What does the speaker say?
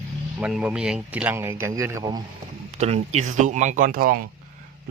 มันบ่มีอย่างกีรังอย่างอื่นครับผมต้นอิซูซุมังกรทอง